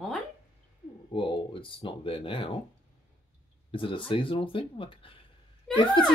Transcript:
Well, it's not there now. Is it a seasonal thing? Like, no. If it's